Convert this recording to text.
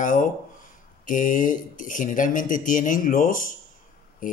Que generalmente tienen los